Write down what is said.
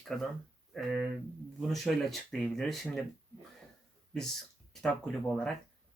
Dakikadan. Bunu şöyle açıklayabiliriz. Şimdi biz kitap kulübü olarak